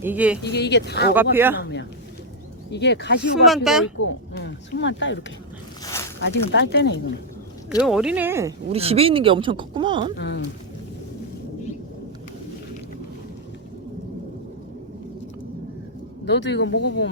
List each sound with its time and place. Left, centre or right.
0.0 s speech: centre
0.4 s speech: left
1.1 s speech: centre
2.7 s speech: left
3.4 s speech: centre
3.9 s speech: left
5.8 s a sound: centre
6.2 s speech: left
7.8 s speech: centre
8.7 s speech: right
10.2 s speech: left
16.2 s speech: left